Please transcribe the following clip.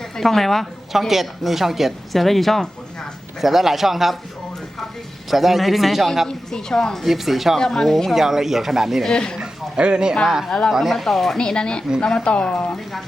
ช่องไหนวะ ช่อง7นี่ช่อง7 เสียบได้กี่ช่อง เสียบได้หลายช่องครับ เสียบได้ ถึงไหน 24ช่องครับ 24ช่อง 24ช่องโอ้โหมึงยาวละเอียดขนาดนี้เลยเออนี่มา แล้วเราก็ ตอนนี้ มาต่อนี่นะนี่เรามาต่อ